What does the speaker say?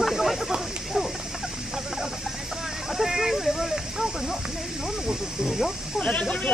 私も今言われなんか何のことってやっこ。